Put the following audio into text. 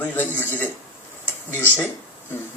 Konuyla ilgili bir şey.